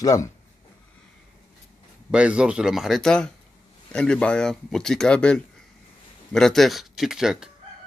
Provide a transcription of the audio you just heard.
מושלם. באזור של המחרטה, אין לי בעיה, מוציא כבל, מרתך, צ'יק צ'ק.